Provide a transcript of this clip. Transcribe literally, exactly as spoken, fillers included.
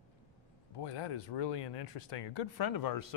Boy, that is really an interesting. A good friend of ours.